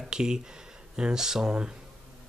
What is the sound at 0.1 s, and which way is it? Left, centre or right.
Speech, centre.